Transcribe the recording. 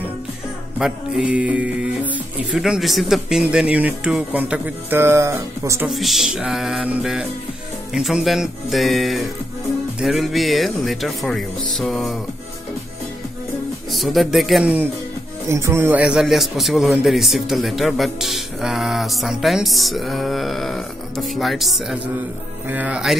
But if you don't receive the pin, then you need to contact with the post office and inform them there will be a letter for you, so that they can inform you as early as possible when they receive the letter. But sometimes the flights, as I